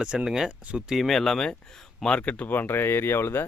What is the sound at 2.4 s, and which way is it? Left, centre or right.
Speech, left.